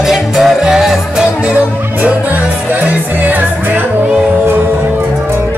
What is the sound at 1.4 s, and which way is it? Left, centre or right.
Music, right.